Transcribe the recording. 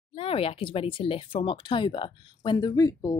Celeriac is ready to lift from October, when the root ball